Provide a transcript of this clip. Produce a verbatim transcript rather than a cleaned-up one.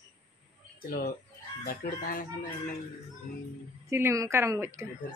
चलो बाटुड़ ताहले खन। चिलिम ᱚᱠᱟᱨᱮᱢ ᱜᱚᱡ ᱠᱚᱣᱟ?